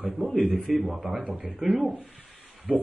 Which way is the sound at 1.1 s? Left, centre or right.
Right.